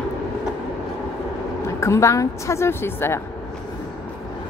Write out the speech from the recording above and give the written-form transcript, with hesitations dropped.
금방 찾을 수 있어요.